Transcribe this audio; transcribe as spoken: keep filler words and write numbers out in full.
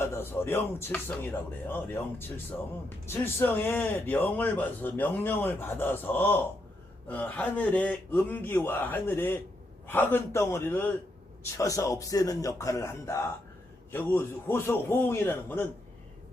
받아서 령칠성이라고 그래요. 령칠성. 칠성의 령을 받아서 명령을 받아서 어, 하늘의 음기와 하늘의 화근 덩어리를 쳐서 없애는 역할을 한다. 결국 호소 호응이라는 거는.